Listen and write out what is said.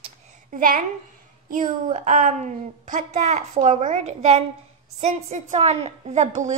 Then you put that forward. Then since it's on the blue